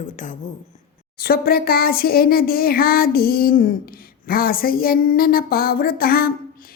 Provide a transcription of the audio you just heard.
స్వప్రకాశేన దేహాదీన్ భాసయన్ననపావృతః.